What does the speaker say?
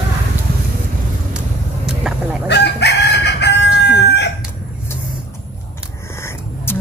ដាក់បន្លែរបស់យើងទៅ។